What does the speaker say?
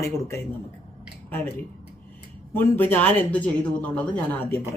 കൊടുക്കാം നമുക്ക്. അവർ മുൻപ് ഞാൻ എന്ത് ചെയ്തു എന്നുള്ളത് ഞാൻ ആദ്യം പറയും.